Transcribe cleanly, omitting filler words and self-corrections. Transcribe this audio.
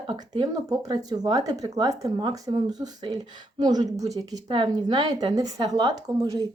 Активно попрацювати, прикласти максимум зусиль. Можуть бути якісь певні, знаєте, не все гладко може йти.